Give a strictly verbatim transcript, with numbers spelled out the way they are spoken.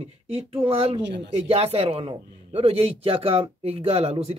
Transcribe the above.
Itungalu e jaserono. Dodo je ichaka igala lusit.